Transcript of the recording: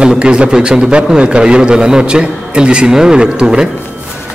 A lo que es la proyección de Batman, el Caballero de la Noche, el 19 de octubre.